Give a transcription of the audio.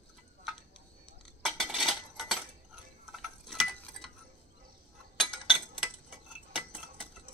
(no speech)